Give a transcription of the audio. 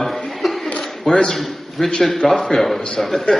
Where's Richard Godfrey all of a sudden?